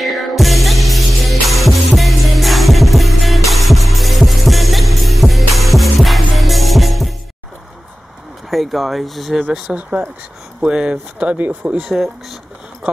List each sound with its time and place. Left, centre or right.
0.0 s music: centre
8.5 s speech: centre
9.8 s speech: right
11.9 s speech: centre